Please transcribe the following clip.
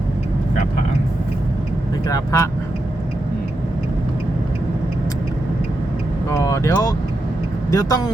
กราบพระ ไปกราบพระ ก็เดี๋ยวต้อง